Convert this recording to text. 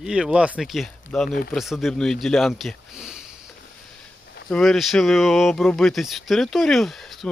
І власники даної присадибної ділянки вирішили обробити цю територію.